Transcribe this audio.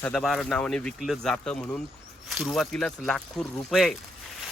सदाबहार नावाने विकलं जातं म्हणून सुरुवातीलाच लाखो रुपये.